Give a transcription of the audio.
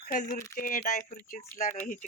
खजूरचे, ड्रायफ्रूटचेच लाडू ह्याचे.